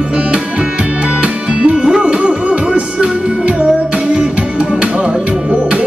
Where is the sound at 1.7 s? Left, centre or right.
Centre.